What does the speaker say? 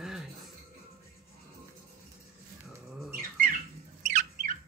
Nice. Oh.